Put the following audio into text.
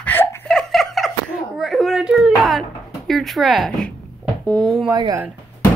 Right when I turn it on, you're trash. Oh my god.